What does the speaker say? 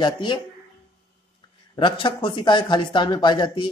जाती है। रक्षक कोशिकाएं खालिस्तान में पाई जाती है।